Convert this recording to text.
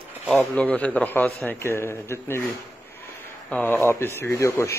आप लोगों से दरख्वास्त है कि जितनी भी आप इस वीडियो को।